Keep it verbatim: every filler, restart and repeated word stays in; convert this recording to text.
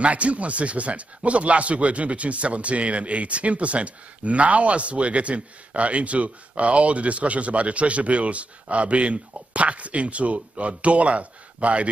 nineteen point six percent. Most of last week we were doing between seventeen and eighteen percent. Now, as we're getting uh, into uh, all the discussions about the treasury bills uh, being packed into uh, dollars by the